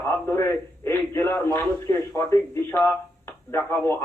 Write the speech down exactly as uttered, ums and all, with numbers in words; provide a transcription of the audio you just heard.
হাত ধরে এই জেলার মানুষকে সঠিক দিশা দেখাবো।